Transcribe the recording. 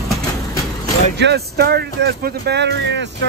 So I just started this, put the battery in and started.